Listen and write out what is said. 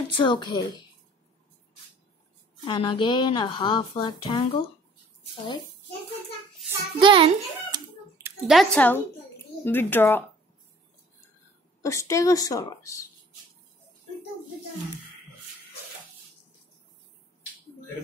It's okay. And again a half rectangle. Right? Then that's how we draw a Stegosaurus.